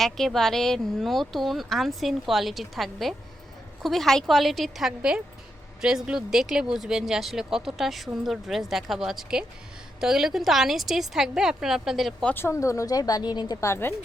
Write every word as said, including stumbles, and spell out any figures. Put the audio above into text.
একেবারে নতুন আনসিন কোয়ালিটির থাকবে, খুবই হাই কোয়ালিটির থাকবে। ড্রেসগুলো দেখলে বুঝবেন যে আসলে কতটা সুন্দর ড্রেস দেখাবো আজকে। তো এগুলো কিন্তু আনস্টিচ থাকবে, আপনারা আপনাদের পছন্দ অনুযায়ী বানিয়ে নিতে পারবেন।